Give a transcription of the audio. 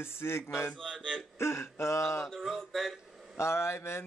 Sick, man. That's why, man. I'm on the road, man. All right, man.